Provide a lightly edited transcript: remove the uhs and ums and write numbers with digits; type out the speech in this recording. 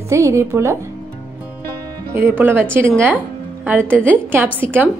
இதே போல் வச்சிடுங்க. அடுத்தது கேப்சிகம்.